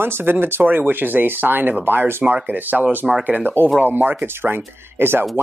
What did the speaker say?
Months of inventory, which is a sign of a buyer's market, a seller's market, and the overall market strength is at